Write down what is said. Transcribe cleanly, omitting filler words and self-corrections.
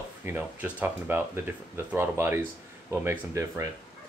You know, just talking about the throttle bodies, what makes them different.